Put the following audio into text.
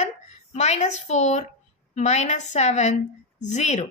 -4, -7, 0.